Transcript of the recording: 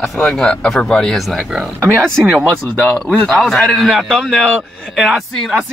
I feel like my upper body has not grown. I mean, I seen your muscles, dog. I was editing that thumbnail, and I seen.